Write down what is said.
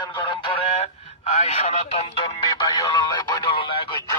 গরন ফরে, আঁই সনাতন ধর্মী ভাই অলল্লাই বইন অলল্লাই গইজ্জুম।